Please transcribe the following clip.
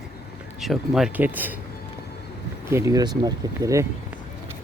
Şok market. Geliyoruz marketlere.